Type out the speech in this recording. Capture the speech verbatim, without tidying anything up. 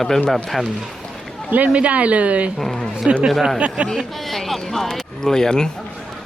เป็นแบบแผ่น เล่นไม่ได้เลย อืมเล่นไม่ได้ นี่ใส่ เหรียญ